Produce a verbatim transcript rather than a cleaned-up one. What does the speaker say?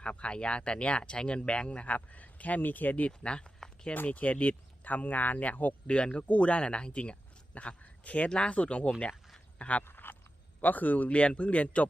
ครับขายยากแต่เนี่ยใช้เงินแบงค์นะครับ แค่มีเครดิตนะ แค่มีเครดิตทำงานเนี่ยหกเดือนก็กู้ได้แล้วนะจริงๆอะนะครับเคสล่าสุดของผมเนี่ยนะครับ ก็คือเรียนเพิ่งเรียนจบ